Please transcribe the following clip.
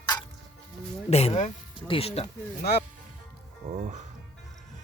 দেন টেস্টটা। ও।